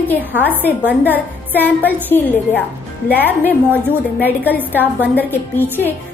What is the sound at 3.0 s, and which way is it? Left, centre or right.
A woman's voice, centre.